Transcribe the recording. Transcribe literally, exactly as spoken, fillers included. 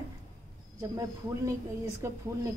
जब मैं फूल निक इसके फूल निक।